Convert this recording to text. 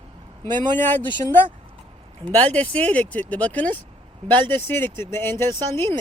Memoliler dışında bel desteği elektrikli. Bakınız, bel desteği elektrikli. Enteresan değil mi?